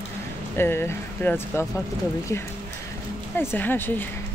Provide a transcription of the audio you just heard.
Birazcık daha farklı tabii ki. Neyse, her şey.